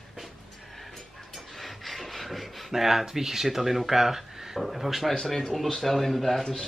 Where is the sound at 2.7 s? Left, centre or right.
Centre.